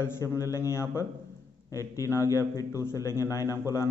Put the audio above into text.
LCM ले लेंगे, यहाँ पर 18 आ गया, फिर 2 से लेंगे 9 हमको लाना।